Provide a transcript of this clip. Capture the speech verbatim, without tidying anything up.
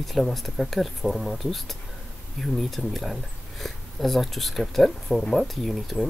ለማስተካከል format ውስጥ unit የሚል አለ። እዛች ውስጥ ገብተን format unit ወይም